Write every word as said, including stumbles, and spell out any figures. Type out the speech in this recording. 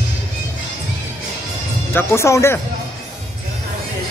चाकू साउंड है।